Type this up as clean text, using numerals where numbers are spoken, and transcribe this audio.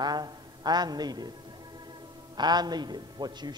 I needed what you